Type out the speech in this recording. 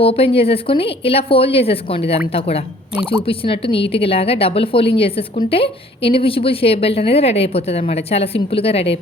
Open చేసేసుకుని ఇలా fold చేసేసుకోండి. ఇదంతా కూడా నేను చూపించినట్టు నీట్గా ఇలాగా డబుల్ ఫోల్డింగ్ చేసేసుకుంటే invisible shape belt అనేది రెడీ అయిపోతుంది అనమాట. చాలా సింపుల్గా రెడీ.